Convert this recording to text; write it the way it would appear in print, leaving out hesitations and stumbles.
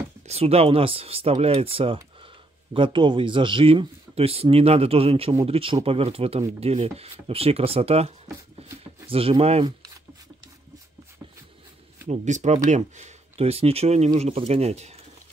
Сюда у нас вставляется готовый зажим. То есть не надо тоже ничего мудрить. Шуруповерт в этом деле вообще красота. Зажимаем. Ну, без проблем. То есть ничего не нужно подгонять.